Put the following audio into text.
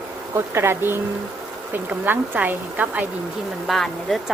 กดกระดิ่งเป็นกำลังใจให้กับไอดินถิ่นบ้านๆเนี่ยเด้อจ้า